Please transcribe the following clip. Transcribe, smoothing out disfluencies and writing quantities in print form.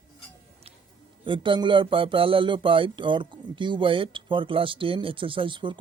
Rectangular parallelepiped or cuboid for class 10, exercise 4.